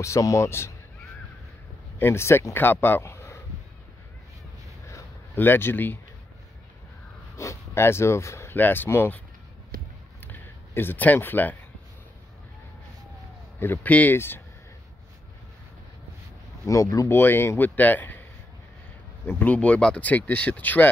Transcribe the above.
Some months. And the second cop out, allegedly, as of last month, is a 10 flat. It appears, you know, Blueboy ain't with that. And Blue Boy about to take this shit to trap.